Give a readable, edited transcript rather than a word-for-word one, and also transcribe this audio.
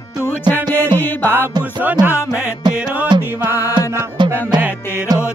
तू छे मेरी बाबू सोना, मैं तेरो दीवाना, मैं तेरो।